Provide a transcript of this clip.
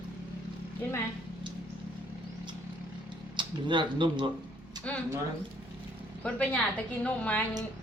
กินไหม มันยากนุ่มเนาะ อืม เพิ่นไปหยาตะกินนมมายัง